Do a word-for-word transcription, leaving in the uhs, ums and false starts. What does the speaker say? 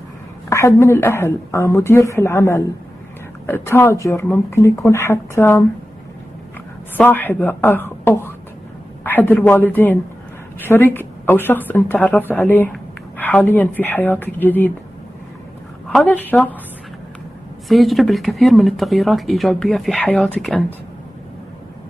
أحد من الأهل، مدير في العمل، تاجر، ممكن يكون حتى صاحبة، أخ، أخت، أحد الوالدين، شريك أو شخص أنت تعرفت عليه حاليا في حياتك جديد. هذا الشخص سيجلب الكثير من التغييرات الإيجابية في حياتك أنت.